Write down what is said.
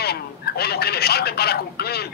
o lo que le falte para cumplir.